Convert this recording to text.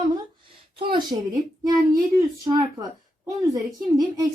Bunu tona çevireyim. Yani 700 çarpı 10 üzeri kim diyeyim?